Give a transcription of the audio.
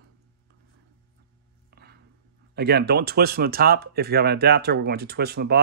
Again, don't twist from the top. If you have an adapter, we're going to twist from the bottom.